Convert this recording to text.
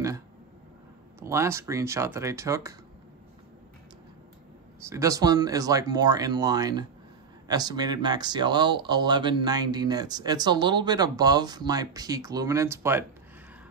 The last screenshot that I took, see, this one is like more in line. Estimated max CLL, 1190 nits. It's a little bit above my peak luminance, but